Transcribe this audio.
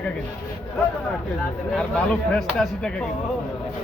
আর ভালো ফ্রেশটা 80 টাকা কেজি।